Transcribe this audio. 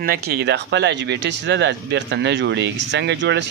نه کیږي، دا خپله IGBT چې ده دا بیرته نه جوړیږي. څنګه جوړه شي؟